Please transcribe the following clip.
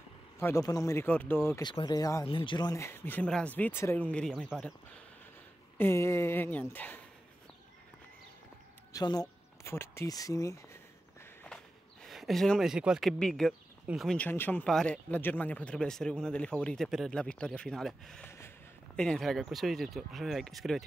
Poi dopo non mi ricordo che squadre ha nel girone, mi sembra Svizzera e l'Ungheria, mi pare. E niente, sono fortissimi. E secondo me se qualche big incomincia a inciampare, la Germania potrebbe essere una delle favorite per la vittoria finale. E niente raga, questo video è tutto, lasciate like, iscrivetevi.